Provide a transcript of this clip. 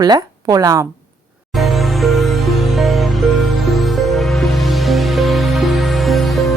போகலாம்.